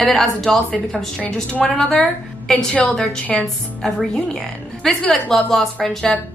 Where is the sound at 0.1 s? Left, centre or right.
Centre.